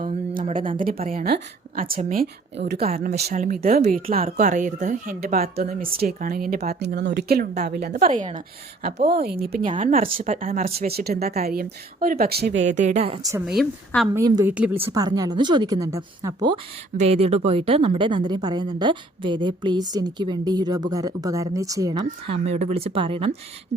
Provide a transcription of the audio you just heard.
നമ്മുടെ നന്ദിനി പറയാണ്, അച്ഛമ്മേ ഒരു കാരണവശാലും ഇത് വീട്ടിലാർക്കും അറിയരുത്, എന്റെ ഭാഗത്തുനിന്ന് മിസ്റ്റേക്കാണ്, ഇനി എന്റെ ഭാഗത്ത് നിങ്ങളൊന്നും ഒരിക്കലും ഉണ്ടാവില്ല എന്ന് പറയാണ്. അപ്പോൾ ഇനിയിപ്പോൾ ഞാൻ മറച്ച് വെച്ചിട്ട് എന്താ കാര്യം, ഒരു പക്ഷേ വേദയുടെ അച്ഛമ്മയും അമ്മയും വീട്ടിൽ വിളിച്ച് പറഞ്ഞാലോ എന്ന് ചോദിക്കുന്നുണ്ട്. അപ്പോൾ വേദയോട് പോയിട്ട് നമ്മുടെ നന്ദിനി പറയുന്നുണ്ട്, വേദയെ പ്ലീസ് എനിക്ക് വേണ്ടി ഈ ഒരു ഉപകാരം നീ ചെയ്യണം, അമ്മയോട് വിളിച്ച് പറയണം.